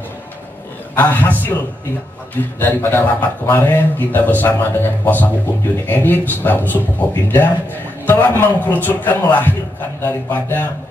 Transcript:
Hasil daripada rapat kemarin kita bersama dengan kuasa hukum Joni Erik serta unsur Forkopimda telah mengkerucutkan, melahirkan daripada